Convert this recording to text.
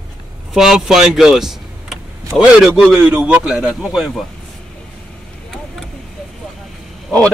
Fine, fine girls. Where you dey go, where you dey walk like that? Mo kɔ yɛn fa. Oh.